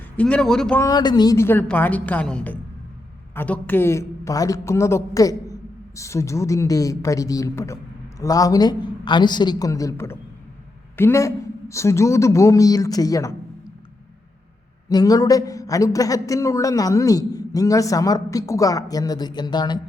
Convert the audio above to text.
ഇങ്ങനെ ഒരുപാട് നീതികൾ പാലിക്കാനുണ്ട്. അതൊക്കെ പാലിക്കുന്നതൊക്കെ സുജൂദിന്റെ പരിധിയിൽപ്പെടും, അള്ളാഹുവിനെ അനുസരിക്കുന്നതിൽപ്പെടും. പിന്നെ സുജൂദ് ഭൂമിയിൽ ചെയ്യണം. നിങ്ങളുടെ അനുഗ്രഹത്തിനുള്ള നന്ദി നിങ്ങൾ സമർപ്പിക്കുക എന്നത് എന്താണ്?